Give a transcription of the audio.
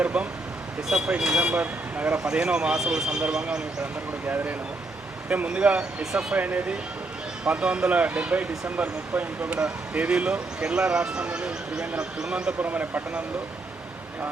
సందర్భం ఎస్ఎఫ్ఐ నిజామాబాద్ నగర 15వ మహాసభల సందర్భంగా మనం ఇక్కడ అందరూ కూడా గ్యాదర్ అయినాము. అయితే ముందుగా ఎస్ఎఫ్ఐ అనేది 1970 డిసెంబర్ 30, 31 తేదీలో కేరళ రాష్ట్రంలోని తిరువనంతపురం అనే పట్టణంలో.